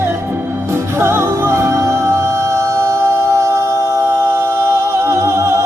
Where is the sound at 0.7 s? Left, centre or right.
Right.